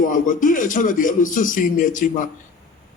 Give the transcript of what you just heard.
သွားကွာသူရဲ့အချက်လက်တွေအဲ့လိုစစ်ဆေးနေတဲ့အချိန်မှာ။